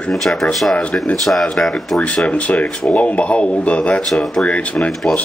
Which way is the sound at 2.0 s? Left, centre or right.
Left.